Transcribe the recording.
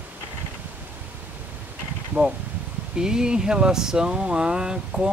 Bom, e em relação a como